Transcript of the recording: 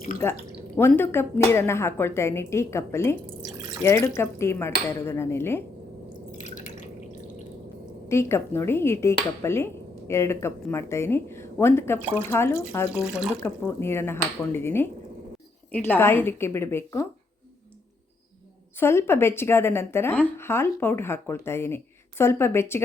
ಈಗ 1 ಕಪ್ ನೀರನ್ನು ಹಾಕ್ಕೊಳ್ತಾ ಇದ್ದೀನಿ ಟೀ ಕಪ್ಪಲ್ಲಿ. 2 ಕಪ್ ಟೀ ಮಾಡ್ತಾ ಇರೋದು ನಾನಿಲ್ಲಿ. ಟೀ ಕಪ್ ನೋಡಿ, ಈ ಟೀ ಕಪ್ಪಲ್ಲಿ 2 ಕಪ್ ಮಾಡ್ತಾಯಿದ್ದೀನಿ. 1 ಕಪ್ಪು ಹಾಲು ಹಾಗೂ 1 ಕಪ್ಪು ನೀರನ್ನು ಹಾಕ್ಕೊಂಡಿದ್ದೀನಿ. ಇಡ್ಲಾ? ಕಾಯೋದಕ್ಕೆ ಬಿಡಬೇಕು. ಸ್ವಲ್ಪ ಬೆಚ್ಚಗಾದ ನಂತರ ಹಾಲು ಪೌಡ್ರ್ ಹಾಕ್ಕೊಳ್ತಾ ಇದ್ದೀನಿ. ಸ್ವಲ್ಪ ಬೆಚ್ಚಗ.